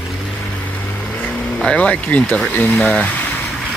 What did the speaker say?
I like winter in.